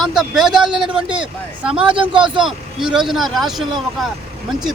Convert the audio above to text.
అంత భేదాలు లేనటువంటి సమాజం కోసం ఈ రోజున రాష్ట్రంలో ఒక మంచి.